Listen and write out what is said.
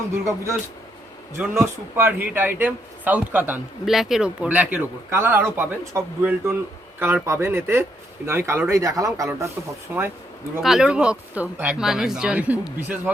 দুর্গাপুজোর জন্য super hit item south কাতান। ব্ল্যাকের ওপর। ব্ল্যাকের ওপর। কালার আরো পাবেন, সব dual tone colour পাবেন এতে, কিন্তু আমি কালোটাই দেখালাম। কালোটা তো সবসময় দুর্গাপুজোর কালোর জন্য ভক্ত মানুষজন। একদম, আমি খুব বিশেষভাবে।